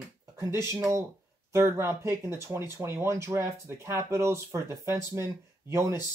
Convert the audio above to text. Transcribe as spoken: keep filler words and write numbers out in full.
A conditional third-round pick in the twenty twenty-one draft to the Capitals for defenseman Jonas.